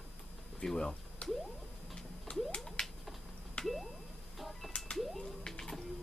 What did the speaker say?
If you will.